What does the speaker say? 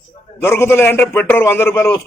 దొరుకుతలే అంటే పెట్రోల్ 100 రూపాయలు.